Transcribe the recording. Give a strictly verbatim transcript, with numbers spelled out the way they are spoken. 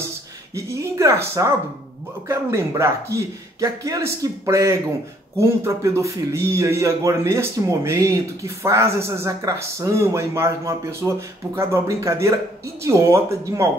E, e engraçado, eu quero lembrar aqui que aqueles que pregam contra a pedofilia e agora neste momento que faz essa execração à imagem de uma pessoa por causa de uma brincadeira idiota, de mau